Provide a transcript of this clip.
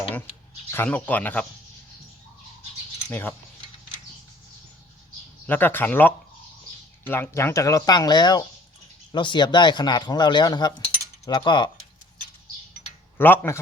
ของขันออกก่อนนะครับ นี่ครับ แล้วก็ขันล็อก หลังจากเราตั้งแล้ว เราเสียบได้ขนาดของเราแล้วนะครับ แล้วก็ ล็อกนะครับ